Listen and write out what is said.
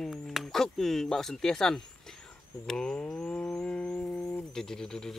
ខឹកបើកសន្ទះសិន។